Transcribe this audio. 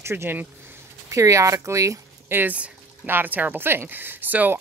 Nitrogen periodically is not a terrible thing. So